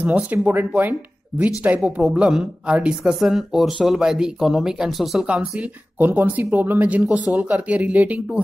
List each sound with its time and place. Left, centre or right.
0.0 s speech: centre
1.8 s speech: centre
5.9 s speech: right